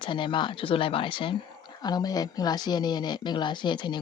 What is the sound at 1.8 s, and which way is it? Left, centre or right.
Speech, left.